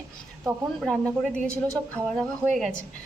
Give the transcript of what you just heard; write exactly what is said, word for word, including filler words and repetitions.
তখন রান্না করে দিয়েছিল, সব খাওয়া দাওয়া হয়ে গেছে।